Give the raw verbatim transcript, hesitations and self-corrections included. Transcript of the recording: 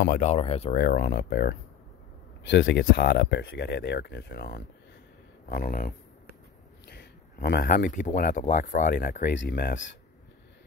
My daughter has her air on up there. She says it gets hot up there. She got to have the air conditioning on. I don't know. I mean, how many people went out to Black Friday in that crazy mess?